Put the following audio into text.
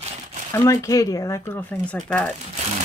I'm like Katie. I like little things like that.